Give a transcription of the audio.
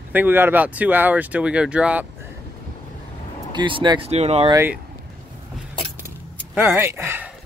I think we got about 2 hours till we go drop. Gooseneck's doing all right. All right.